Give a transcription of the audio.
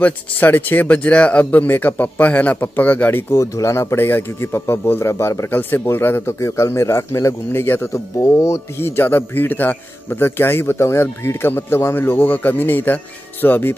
6:30 बज रहा है। अब मेकअप पप्पा है ना, पप्पा का गाड़ी को धुलाना पड़ेगा क्योंकि पप्पा बोल रहा बार बार, कल से बोल रहा था। तो कल मैं राख मेला घूमने गया था तो बहुत ही ज़्यादा भीड़ था, मतलब क्या ही बताऊँ यार, भीड़ का मतलब वहाँ में लोगों का कमी नहीं था। सो अभी।